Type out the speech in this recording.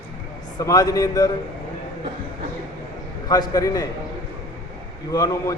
સમાજની અંદર ખાસ કરીને યુવાનોમાં.